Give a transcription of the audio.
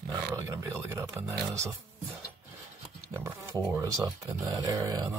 Not really going to be able to get up in there. There's a number 4 is up in that area, and